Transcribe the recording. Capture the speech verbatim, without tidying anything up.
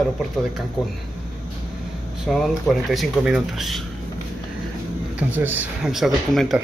Aeropuerto de Cancún. Son cuarenta y cinco minutos. Entonces vamos a documentar.